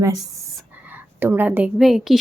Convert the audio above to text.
ব্যাস, তোমরা দেখবে কি।